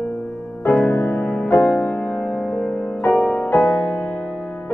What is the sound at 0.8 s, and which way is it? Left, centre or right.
Music, left.